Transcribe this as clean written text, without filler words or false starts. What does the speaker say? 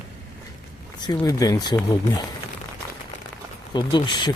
Цілий день сьогодні. То дощик.